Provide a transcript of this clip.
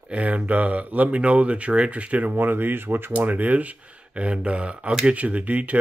And let me know that you're interested in one of these, which one it is, and I'll get you the details.